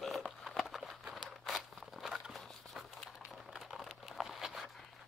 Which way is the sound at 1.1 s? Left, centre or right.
Centre.